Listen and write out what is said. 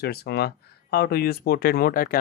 How to use portrait mode at.